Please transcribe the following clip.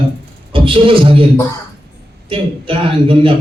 पक्ष जे सांगेल ते त्या अँगलने.